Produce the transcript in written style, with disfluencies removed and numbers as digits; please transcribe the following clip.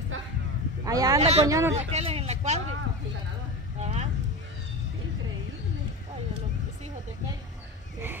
Allá anda con Jonathan. Aquel en la cuadra. Ajá. Increíble. Ay, los hijos de aquel.